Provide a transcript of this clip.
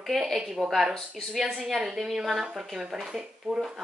Qué equivocaros. Y os voy a enseñar el de mi hermana porque me parece puro.